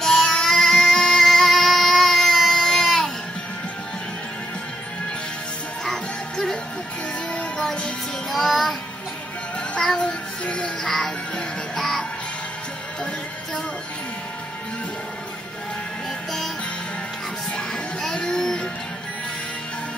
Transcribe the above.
365日のパンスハグれたといちょれてチャンネル。